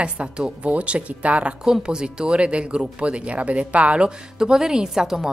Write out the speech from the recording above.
È stato voce, chitarra, compositore del gruppo degli Jarabe de Palo. Dopo aver iniziato a